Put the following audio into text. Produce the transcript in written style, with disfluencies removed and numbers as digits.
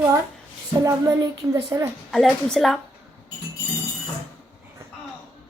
Var. Selamünaleyküm desene. Aleykümselam.